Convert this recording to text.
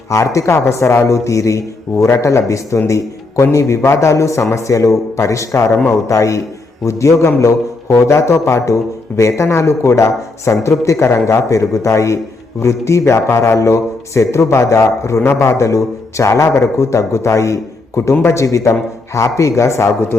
ఆర్థిక అవసరాలు తీరి ఊరట లభిస్తుంది. కొన్ని వివాదాలు, సమస్యలు పరిష్కారం అవుతాయి. ఉద్యోగంలో హోదాతో పాటు వేతనాలు కూడా సంతృప్తికరంగా పెరుగుతాయి. వృత్తి వ్యాపారాల్లో శత్రుబాధ, రుణబాధలు చాలా వరకు తగ్గుతాయి. కుటుంబ జీవితం హ్యాపీగా సాగుతుంది.